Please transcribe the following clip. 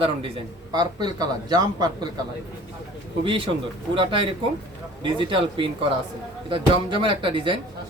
দারুণ design, purple colour, জাম purple colour, খুবই সুন্দর। পুরাটা এরকম ডিজিটাল প্রিন্ট করা আছে। এটা জমজমের একটা ডিজাইন।